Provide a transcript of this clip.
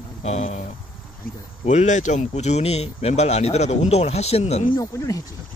원래 좀 꾸준히 맨발 아니더라도 운동을 하셨는. 운동 꾸준히 했지.